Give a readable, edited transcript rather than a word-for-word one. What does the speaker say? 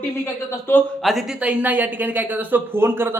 मी काय करत असतो, आदिती ताईंना या ठिकाणी काय करत असतो, फोन करत.